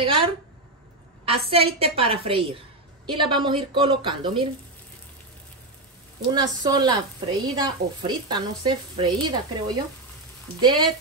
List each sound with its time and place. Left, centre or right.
0.0 s a sound: centre
1.2 s a woman's voice: right
6.2 s a woman's voice: centre